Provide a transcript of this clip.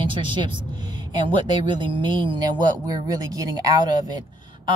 Mentorships and what they really mean and what we're really getting out of it.